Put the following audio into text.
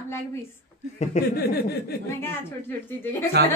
Leg piece. मैं क्या छोटी छोटी चीजें।